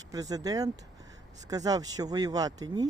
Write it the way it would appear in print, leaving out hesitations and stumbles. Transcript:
Президент сказав, що воювати ні.